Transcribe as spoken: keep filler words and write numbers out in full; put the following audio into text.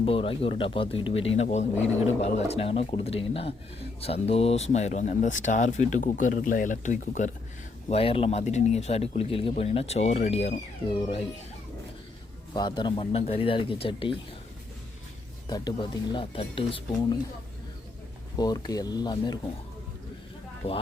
ஐம்பது ரூபாய்க்கு ஒரு டப்பா தூக்கிட்டு போயிட்டிங்கன்னா போதும். வீடு வீடு பால் காய்ச்சினாங்கன்னா கொடுத்துட்டிங்கன்னா சந்தோஷமாயிடுவாங்க. இந்த star fit cooker இருக்குல்ல, எலக்ட்ரிக் குக்கர், வயரில் மாற்றிட்டு நீங்கள் சாட்டி குளிக்க குளிக்க போனீங்கன்னா சோறு ரெடியாயிரும். இருபது ரூபாய்க்கு. பாத்திரம், பண்டம், கறி தாளிக்க சட்டி, தட்டு பார்த்தீங்களா, தட்டு, ஸ்பூனு, ஃபோர்க்கு எல்லாமே இருக்கும்.